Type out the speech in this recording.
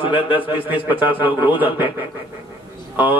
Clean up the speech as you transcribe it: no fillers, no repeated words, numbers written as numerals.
सुबह 10, 20, 30, 50 लोग रोज आते हैं। और।